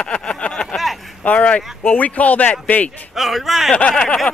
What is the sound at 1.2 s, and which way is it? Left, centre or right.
Speech, left.